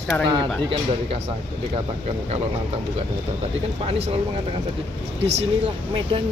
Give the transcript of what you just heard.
Sekarang ini, Pak. Tadi kan dari dikatakan kalau nantang buka data. Tadi kan Pak Anies selalu mengatakan tadi, disinilah medannya.